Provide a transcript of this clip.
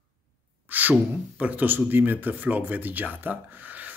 shumë për këto studime të flokëve të gjata.